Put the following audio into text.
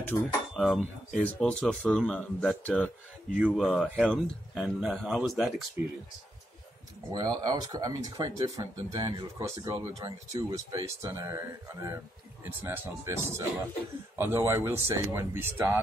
Tattoo is also a film that you helmed, and how was that experience? Well, I mean, it's quite different than Daniel. Of course, The Girl with Dragon Tattoo was based on a international bestseller. Although I will say, when we start.